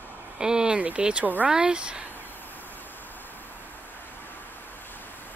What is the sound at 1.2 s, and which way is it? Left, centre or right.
Speech, right.